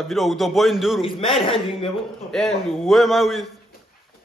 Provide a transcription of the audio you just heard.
Video with the boy Nduru. He's manhandling me. And who am I with?